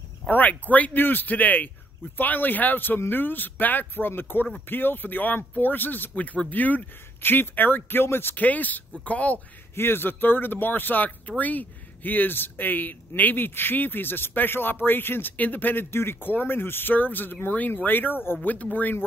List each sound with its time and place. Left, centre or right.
0.3 s speech: left
9.8 s speech: left